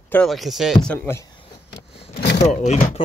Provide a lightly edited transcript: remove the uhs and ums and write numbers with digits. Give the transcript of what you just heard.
Toilet cassette simply. Sort of lever.